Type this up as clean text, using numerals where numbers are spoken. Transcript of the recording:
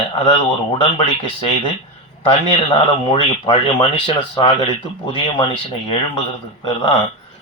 அதாவது ஒரு உடன்படிக்கை செய்து தண்ணீரினால் மூழ்கி பழைய மனுஷனை சாகடித்து புதிய மனுஷனை எழும்புகிறதுக்கு பேர் தான்.